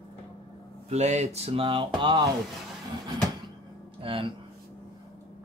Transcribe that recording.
Plates now out and.